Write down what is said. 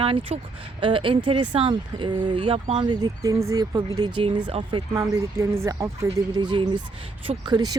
Yani çok enteresan, yapmam dediklerinizi yapabileceğiniz, affetmem dediklerinizi affedebileceğiniz, çok karışık.